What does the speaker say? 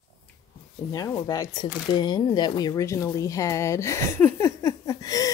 And now we're back to the bin that we originally had.